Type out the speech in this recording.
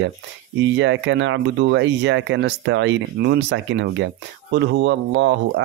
इय्याका नअबुदु व इय्याका नस्तईन, नून साकिन हो गया। कुल हुवल्लाहु।